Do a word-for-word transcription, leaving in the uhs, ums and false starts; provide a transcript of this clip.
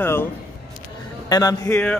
And I'm here.